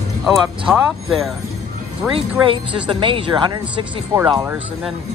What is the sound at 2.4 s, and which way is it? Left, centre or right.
Speech, centre.